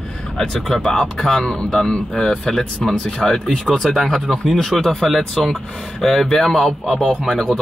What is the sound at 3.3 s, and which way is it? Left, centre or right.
A man's voice, centre.